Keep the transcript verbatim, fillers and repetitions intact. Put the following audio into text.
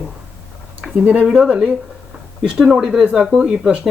ಇಂದಿನ ವಿಡಿಯೋದಲ್ಲಿ ಇಷ್ಟು ನೋಡಿದರೆ ಸಾಕು ಈ ಪ್ರಶ್ನೆ.